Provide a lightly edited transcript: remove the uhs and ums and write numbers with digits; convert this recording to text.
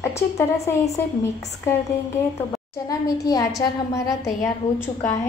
अच्छी तरह से इसे मिक्स कर देंगे। तो चना मेथी अचार हमारा तैयार हो चुका है।